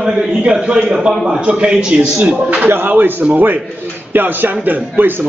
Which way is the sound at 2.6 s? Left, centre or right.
Right.